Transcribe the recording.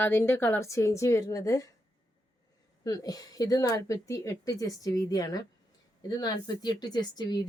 അതിന്റെ colour change വരുന്നത് ഇത് 48 ചെസ്റ്റ് വീതിയാണ്. ഇത് 48 ചെസ്റ്റ് വീതി.